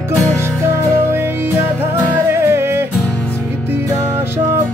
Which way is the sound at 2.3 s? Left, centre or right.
Right.